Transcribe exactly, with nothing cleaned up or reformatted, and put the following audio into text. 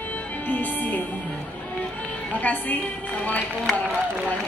Di sini. Terima kasih. Assalamualaikum warahmatullahi.